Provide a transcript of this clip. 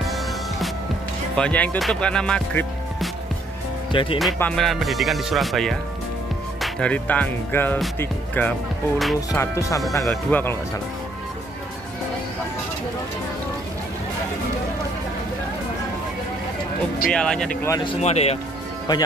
Banyak yang tutup karena maghrib. Jadi ini pameran pendidikan di Surabaya dari tanggal 31 sampai tanggal 2 kalau nggak salah. Oh, pialanya dikeluarin semua deh ya. Banyak.